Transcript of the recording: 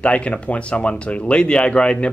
They can appoint someone to lead the A grade.